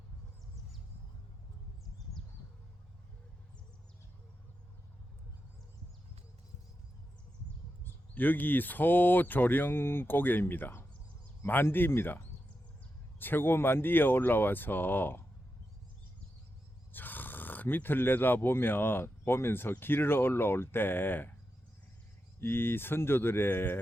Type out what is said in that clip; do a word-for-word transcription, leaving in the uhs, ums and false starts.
여기 소조령고개입니다. 만디입니다. 최고 만디에 올라와서 저 밑을 내다보면 보면서 길을 올라올 때 이 선조들의.